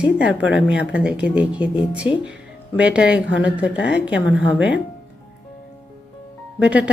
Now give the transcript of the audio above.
তারপর আমি আপনাদেরকে দেখিয়ে দিচ্ছি ব্যাটারের ঘনত্বটা কেমন হবে। ব্যাটারটা।